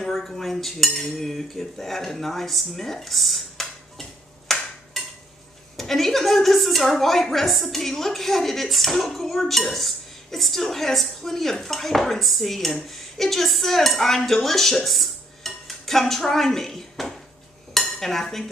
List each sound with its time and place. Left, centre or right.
0.3 s cutlery: centre
5.8 s a woman's voice: centre
17.7 s dishes: centre